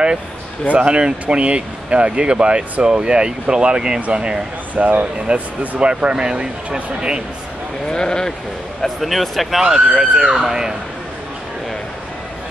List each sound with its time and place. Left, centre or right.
0.7 s speech: right
4.7 s speech: right; by 7.2 s centre
7.9 s speech: centre
8.8 s speech: centre